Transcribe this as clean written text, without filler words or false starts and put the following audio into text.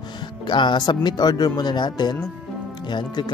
Submit order muna natin. Ayan, click.